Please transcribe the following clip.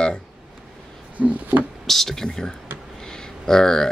Ooh, sticking here. All right.